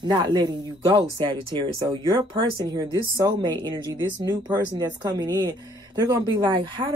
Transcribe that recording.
not letting you go, Sagittarius. So your person here, this soulmate energy, this new person that's coming in, they're going to be like, how